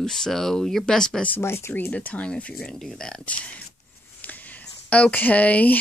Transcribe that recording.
So your best bet is to buy 3 at a time if you're going to do that. Okay.